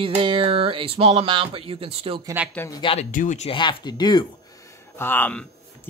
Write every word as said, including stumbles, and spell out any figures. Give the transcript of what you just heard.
There, a small amount, but you can still connect them. You gotta do what you have to do. Um,